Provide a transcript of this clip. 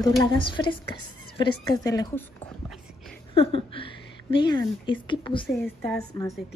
Verdolagas frescas, frescas de la Jusco. Vean, es que puse estas macetitas.